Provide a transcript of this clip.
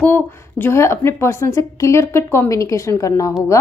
जो है अपने पर्सन से clear cut communication करना होगा।